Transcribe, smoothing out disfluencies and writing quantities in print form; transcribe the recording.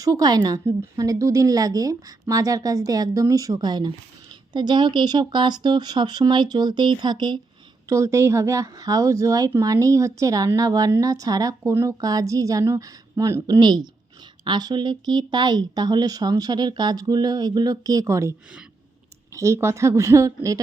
শুকায় না, মানে দুদিন লাগে, মাজার কাচ দিয়ে একদমই শুকায় না। তো যাই হোক, এইসব কাজ তো সব সময় চলতেই থাকে, চলতেই হবে। হাউস ওয়াইফ মানেই হচ্ছে রান্না বান্না ছাড়া কোনো কাজই যেন নেই। আসলে কি তাই? তাহলে সংসারের কাজগুলো এগুলো কে করে? এই কথাগুলো এটা।